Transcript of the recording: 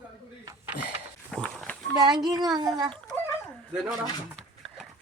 ബാങ്കിൽ നിന്ന് വന്നതാ.